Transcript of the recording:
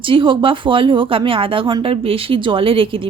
হোক বা ফল হোক, আমি আধা ঘন্টার বেশি জলে রেখে দিই।